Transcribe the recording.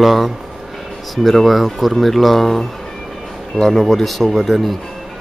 Směrového kormidla, lanovody jsou vedený.